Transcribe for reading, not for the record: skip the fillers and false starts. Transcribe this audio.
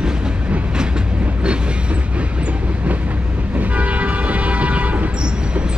(no speech)